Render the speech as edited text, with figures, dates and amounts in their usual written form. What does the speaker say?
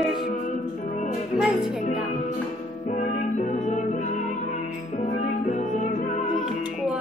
5块钱的。地瓜。